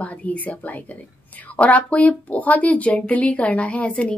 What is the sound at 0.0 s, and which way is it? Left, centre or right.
Speech, left.